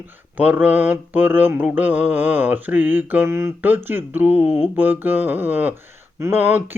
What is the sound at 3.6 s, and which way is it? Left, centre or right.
Speech, right.